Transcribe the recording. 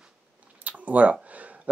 Voilà.